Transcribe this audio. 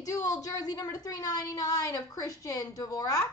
Dual jersey number 399 of Christian Dvorak.